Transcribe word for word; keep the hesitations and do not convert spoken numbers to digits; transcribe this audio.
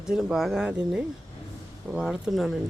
బాగా దీన్ని వాడుతున్నానండి.